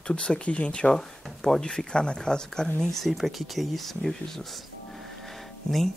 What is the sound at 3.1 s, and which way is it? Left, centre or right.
Speech, centre.